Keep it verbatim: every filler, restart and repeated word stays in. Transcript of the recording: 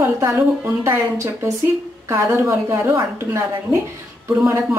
ఫలితాలు ఉంటాయని చెప్పేసి ఖాదర్ వలి గారు అంటున్నారండి. ఇప్పుడు మనకు.